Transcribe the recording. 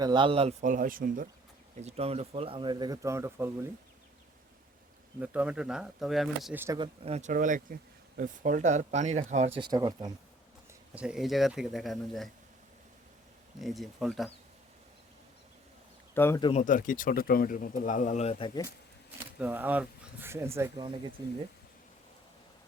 লাল লাল ফল হয় সুন্দর। এই যে টমেটো ফল, আমরা এটাকে টমেটো ফল বলি, কিন্তু টমেটো না। তবে আমি চেষ্টা করতাম ছোটোবেলায় ওই ফলটার পানিটা খাওয়ার চেষ্টা করতাম। আচ্ছা, এই জায়গা থেকে দেখানো যায়, এই যে ফলটা টমেটোর মতো আর কি, ছোটো টমেটোর মতো লাল লাল হয়ে থাকে। তো আমার ফ্রেন্ড সার্কেল অনেকে চিনবে।